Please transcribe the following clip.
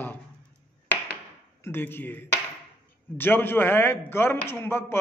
देखिए, जब जो है गर्म चुंबक पर।